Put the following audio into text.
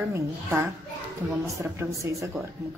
Forminha, tá? Então, vou mostrar pra vocês agora como que